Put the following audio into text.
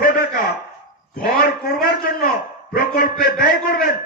টাকা ঘর করবার জন্য প্রকল্পে ব্যয় করবেন।